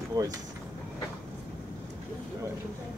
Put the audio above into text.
Voice. Right.